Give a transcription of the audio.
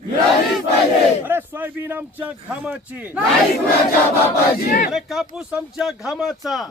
अरे सोयाबीन आमच्या घामाची, अरे कापूस आमच्या घामाचा.